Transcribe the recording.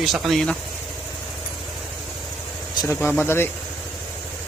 Isa kanina. Kasi nagmamadali.